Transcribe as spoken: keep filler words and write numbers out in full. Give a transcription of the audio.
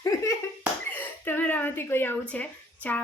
તમારામાંથી કોઈ આવું છે? ચા.